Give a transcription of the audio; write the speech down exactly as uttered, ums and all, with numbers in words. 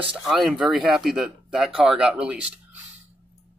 I am very happy that that car got released.